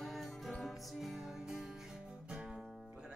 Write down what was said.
Don't see how you. But.